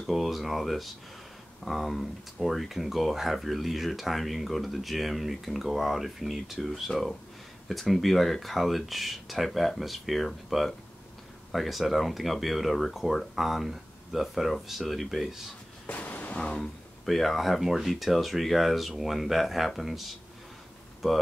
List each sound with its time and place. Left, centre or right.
0.0 s speech: centre
15.9 s music: left
16.3 s speech: centre
17.0 s speech: centre